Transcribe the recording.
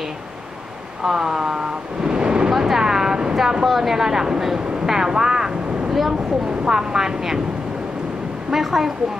ก็จะเบลอในระดับหนึ่ง แต่ว่าเรื่องคุมความมันเนี่ย ไม่ค่อยคุม